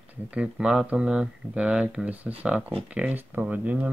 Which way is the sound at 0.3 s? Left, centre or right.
Centre.